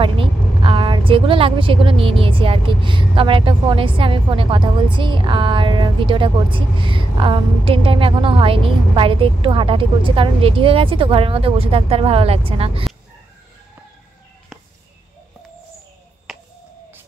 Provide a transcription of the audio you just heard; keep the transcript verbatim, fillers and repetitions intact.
পারিনি, আর যেগুলো লাগবে সেগুলো নিয়ে নিয়েছি আর কি। তো আমার একটা ফোন এসেছে, আমি ফোনে কথা বলছি আর ভিডিওটা করছি। ট্রেন টাইম এখনও হয়নি, বাইরেতে একটু হাঁটাহাঁটি করছি কারণ রেডি হয়ে গেছি তো ঘরের মধ্যে বসে থাকতে আর ভালো লাগছে না।